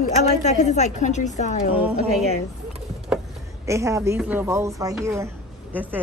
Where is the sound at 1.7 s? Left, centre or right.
Centre.